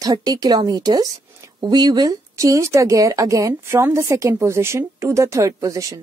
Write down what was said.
30 kilometers, we will change the gear again from the second position to the third position.